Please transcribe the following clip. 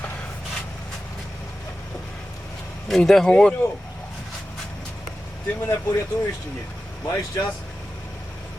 Йде говор. Ти мене порятуєш чи ні? Маєш час?